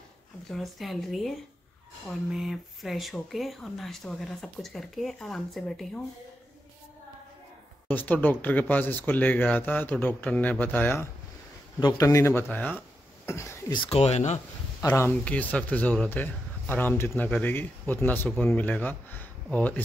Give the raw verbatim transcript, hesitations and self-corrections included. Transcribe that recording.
अब थोड़ा सा टहल रही है और मैं फ्रेश होके और नाश्ता वगैरह सब कुछ करके आराम से बैठी हूँ। दोस्तों डॉक्टर के पास इसको ले गया था तो डॉक्टर ने बताया, डॉक्टरनी ने बताया इसको है ना आराम की सख्त ज़रूरत है, आराम जितना करेगी उतना सुकून मिलेगा। और।